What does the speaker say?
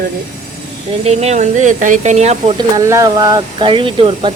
ரெண்டையுமே வந்து தனித்தனியாக போட்டு நல்லா கழுவிட்டு ஒரு 10